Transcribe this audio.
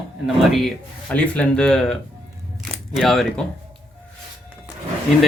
இந்த மாதிரி அலிஃப்லேருந்து யா வரைக்கும். இந்த